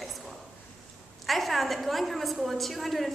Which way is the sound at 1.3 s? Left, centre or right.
Centre.